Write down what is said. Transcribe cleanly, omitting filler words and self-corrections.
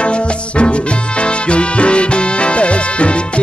Y hoy preguntas por qué.